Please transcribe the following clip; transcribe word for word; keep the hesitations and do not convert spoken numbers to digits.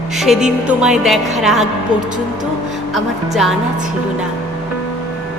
সেদিন তোমায় দেখার আগ পর্যন্ত আমার জানা ছিল না।